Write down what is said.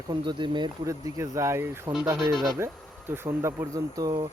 এখন যদি মেহেরপুরের দিকে যাই সন্ধ্যা হয়ে যাবে, তো সন্ধ্যা পর্যন্ত।